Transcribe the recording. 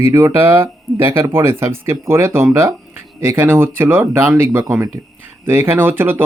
ভিডিওটা দেখার পরে সাবস্ক্রাইব করে তোমরা এখানে হচ্ছিল ডান লিখবা কমেন্টে। তো এখানে হচ্ছিল।